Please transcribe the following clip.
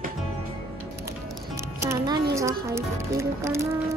さあ、何が入ってるかな。